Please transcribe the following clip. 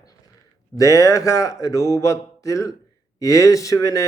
ദേഹരൂപത്തിൽ യേശുവിനെ.